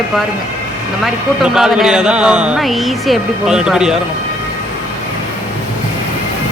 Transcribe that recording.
பாருங்க, இந்த மாதிரி கூட்டம் இல்லாத நேரத்தில் போகணும்னா ஈஸியாக எப்படி போகணும் 18 படி ஏறணும்.